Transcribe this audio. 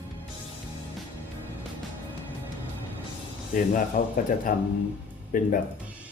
เห็นว่าเขาก็จะทำเป็นแบบ